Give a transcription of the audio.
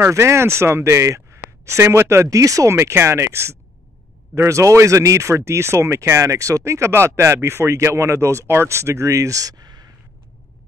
Or van someday. Same with the diesel mechanics. There's always a need for diesel mechanics. So think about that before you get one of those arts degrees.